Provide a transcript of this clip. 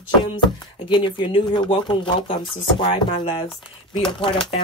Gems. Again, if you're new here, welcome, welcome. Subscribe, my loves. Be a part of